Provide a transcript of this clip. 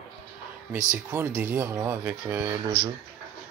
Mais c'est quoi le délire là avec le jeu?